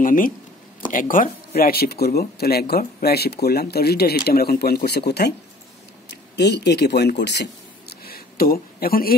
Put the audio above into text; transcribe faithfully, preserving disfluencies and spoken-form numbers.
আমি এক ঘর রাইট শিফট করব। তাহলে এক ঘর রাইট শিফট করলাম। তাহলে রিডার হেডটা আমরা এখন পয়েন্ট করছে কোথায়? এই একে পয়েন্ট করছে। তো এখন এই।